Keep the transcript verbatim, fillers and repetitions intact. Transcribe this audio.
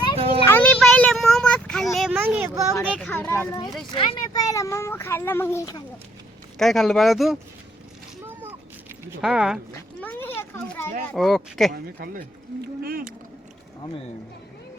आम्ही पहिले मोमोज खाल्ले, मग हे बोंगे खाऊ राहिलो. आम्ही पहिला मोमो खाल्ला, मग हे खाल्लं. काय खाल्लं बाळा तू? मोमो. हा. मग हे खाऊ राहिलो. ओके. आम्ही खाल्ले आम्ही.